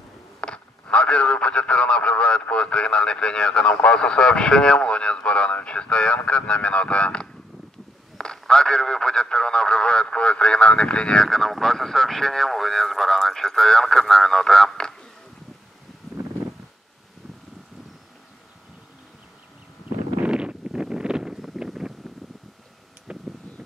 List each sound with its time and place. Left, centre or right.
0.4 s speech: left
11.2 s speech: centre
20.2 s wind noise: centre
23.1 s a sound: centre